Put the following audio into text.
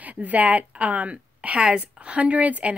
that has hundreds and